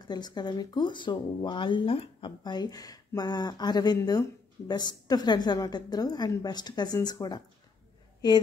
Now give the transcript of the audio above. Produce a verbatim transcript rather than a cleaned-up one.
తెలుసు కదా మీకు. సో వాళ్ళ అబ్బాయి మా అరవింద్ బెస్ట్ ఫ్రెండ్స్ అనమాట ఇద్దరు, and best cousins కూడా. ఏది.